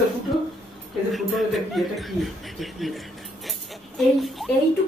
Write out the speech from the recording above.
ফুটো, এই যে ফুটো, এটা কি, এটা কি, এটা কি? এইটুকু।